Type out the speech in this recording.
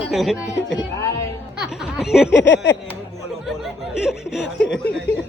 બોલો બોલો.